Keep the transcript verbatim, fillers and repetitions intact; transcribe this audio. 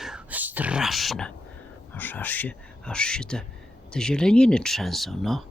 Straszne. Aż, aż się, aż się te, te zieleniny trzęsą, no.